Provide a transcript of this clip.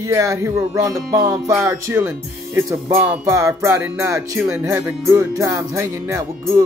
Out here around the bonfire chilling. It's a bonfire Friday night chilling, having good times, hanging out with good.